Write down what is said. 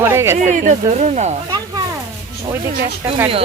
মরে গেছে, কিন্তু ওইদিকে একটা।